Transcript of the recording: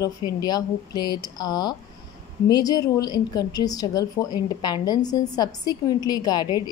Of India who played a major role in country struggle for independence and subsequently guided